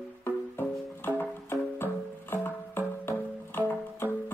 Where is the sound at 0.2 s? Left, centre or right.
Left.